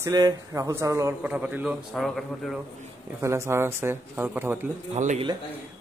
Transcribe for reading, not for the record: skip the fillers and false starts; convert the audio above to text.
আছিলে ৰাহুল ছাৰৰ লগত কথা পাতিলোঁ, ছাৰৰ কথা পাতিলোঁ, এইফালে ছাৰ আছে, ছাৰৰ কথা পাতিলোঁ, ভাল লাগিলে।